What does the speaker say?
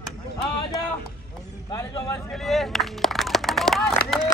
आजा ताली बाबा इसके लिए।